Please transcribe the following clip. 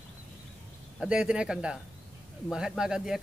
അദ്ദേഹത്തിനെ കണ്ട, മഹാത്മാഗാന്ധിയെ.